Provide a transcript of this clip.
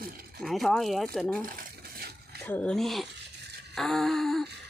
หงายท้องอีกแล้วตัวนึง เธอนี่